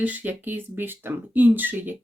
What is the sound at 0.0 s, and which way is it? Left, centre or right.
Speech, right.